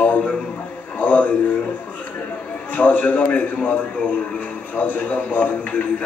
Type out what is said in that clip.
Aldım, halal ediyorum. Çalışacağım etimadı doğruldum. Çalışacağım bacımız dedikləri.